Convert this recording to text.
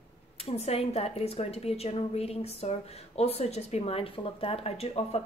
In saying that, it is going to be a general reading, so also just be mindful of that. I do offer